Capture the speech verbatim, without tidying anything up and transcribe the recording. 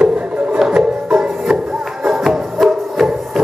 (no speech)